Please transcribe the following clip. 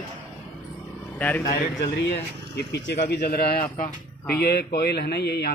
Direct जल रही है, ये पीछे का भी जल रहा है आपका। तो ये कॉइल है ना, ये यहाँ।